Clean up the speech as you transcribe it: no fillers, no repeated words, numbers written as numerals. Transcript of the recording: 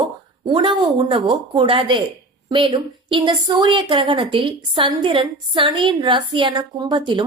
உணவு உண்ணவோ கூடாது. மேலும் இந்த சூரிய கிரகணத்தில் சந்திரன் சனியின் ராசியான கும்பத்திலும்